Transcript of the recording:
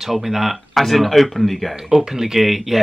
Told me that. As in openly gay? Openly gay, yeah.